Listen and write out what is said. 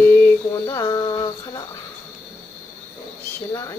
དགོང་དག་ཁ་ལག་ཞལ་ལག་